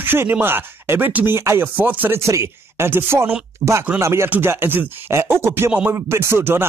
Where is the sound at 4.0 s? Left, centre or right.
Right.